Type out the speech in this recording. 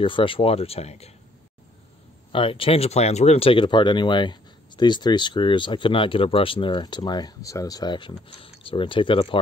Your fresh water tank. All right, change of plans. We're going to take it apart anyway. It's these three screws. I could not get a brush in there to my satisfaction. So we're going to take that apart.